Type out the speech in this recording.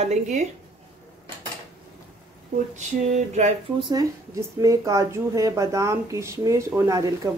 डालेंगे कुछ dry fruits हैं जिसमें काजू है, बादाम, किशमिश और नारियल का।